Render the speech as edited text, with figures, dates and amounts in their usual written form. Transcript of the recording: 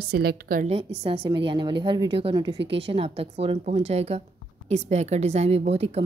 Select कर लें। इस तरह से मेरी आने वाली हर वीडियो का नोटिफिकेशन आप तक फ़ौरन पहुंच जाएगा। इस बैग का डिज़ाइन भी बहुत ही।